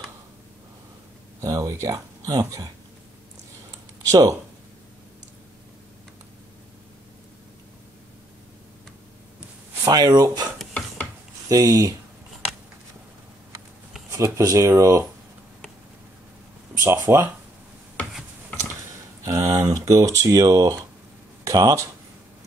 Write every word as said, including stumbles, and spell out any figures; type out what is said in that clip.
There we go. Okay. So, fire up the Flipper Zero software and go to your card.